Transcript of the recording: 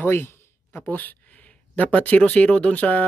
Tapos dapat 0-0 doon sa